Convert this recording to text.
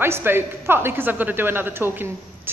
I spoke, partly because I've got to do another talk in